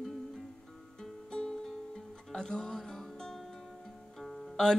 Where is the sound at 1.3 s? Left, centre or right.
Centre.